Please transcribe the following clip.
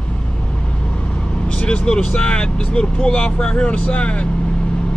You see this little side, this little pull off right here on the side?